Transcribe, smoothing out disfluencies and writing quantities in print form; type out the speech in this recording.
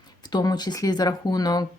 в тому числі за рахунок